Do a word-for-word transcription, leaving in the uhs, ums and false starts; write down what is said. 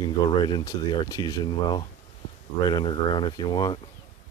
You can go right into the artesian well, right underground if you want.